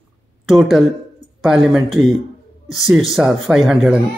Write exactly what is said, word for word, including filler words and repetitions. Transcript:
Total parliamentary seats are five hundred.